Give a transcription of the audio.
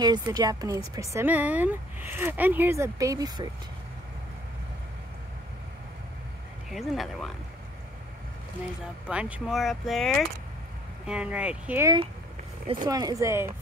Here's the Japanese persimmon, and here's a baby fruit. And here's another one. And there's a bunch more up there, and right here, this one is a